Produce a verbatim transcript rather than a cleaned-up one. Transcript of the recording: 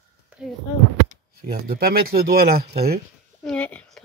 Pas grave. Fais gaffe de pas mettre le doigt là, t'as vu? Ouais.